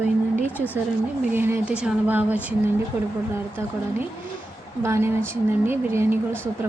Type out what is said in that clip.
అయిందండి. చూసారండి, బిర్యానీ అయితే చాలా బాగా వచ్చిందండి. పొడి పొడిలాడుతా కూడా బాగానే వచ్చిందండి. బిర్యానీ కూడా సూపర్.